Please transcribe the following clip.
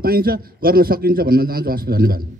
पाइन्छ, गर्न सकिन्छ भन्न चाहन्छु। हस्, धन्यवाद।